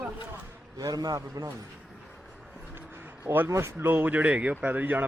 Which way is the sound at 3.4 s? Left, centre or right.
Right.